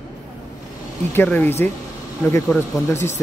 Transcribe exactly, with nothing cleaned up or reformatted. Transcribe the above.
Y que revise lo que corresponde al sistema.